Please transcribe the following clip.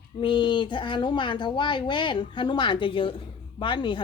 มีหนุมานถวายแว่นหนุมานจะเยอะ บ้านมี